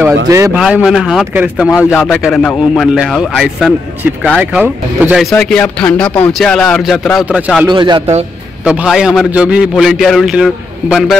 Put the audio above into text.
जे भाई मन हाथ कर इस्तेमाल ज्यादा करे ना वो मन ले हो ऐसा चिपकाए खाओ। तो जैसा कि अब ठंडा पहुंचे वाला और जतरा उतरा चालू हो जाता तो भाई हमारे जो भी वॉलेंटियर बनबे।